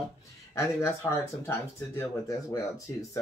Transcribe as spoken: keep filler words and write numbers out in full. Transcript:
I think that's hard sometimes to deal with as well too. So.